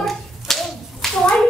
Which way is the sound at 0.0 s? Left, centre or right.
Centre.